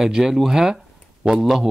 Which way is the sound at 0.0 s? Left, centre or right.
Centre.